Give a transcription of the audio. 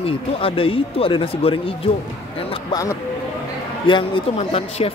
Itu ada nasi goreng ijo, enak banget. Yang itu mantan chef.